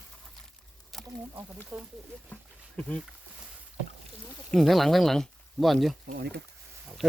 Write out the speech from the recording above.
ต้องงมเอากับไปเพิ่ม ข้างหลังข้างหลังบ่อนอยู่ เอาอันนี้ก็